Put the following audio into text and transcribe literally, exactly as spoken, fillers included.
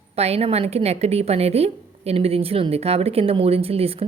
పైన మనకి neck deep అనేది ఎనిమిది ఇంచులు ఉంది కాబట్టి కింద మూడు ఇంచులు తీసుకుని.